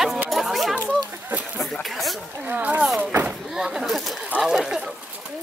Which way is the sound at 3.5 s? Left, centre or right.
Centre.